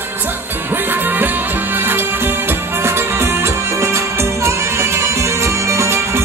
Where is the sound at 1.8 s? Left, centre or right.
Right.